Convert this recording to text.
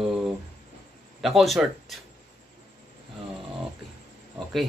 The concert. Okay. Okay.